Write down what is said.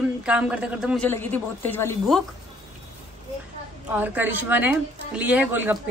काम करते करते मुझे लगी थी बहुत तेज वाली भूख, और करिश्मा ने लिए है गोलगप्पे।